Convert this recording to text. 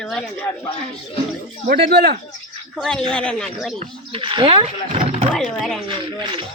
મોટે જ બોલો. 16 વરના ગોરી. હે? 16 વરના ગોરી.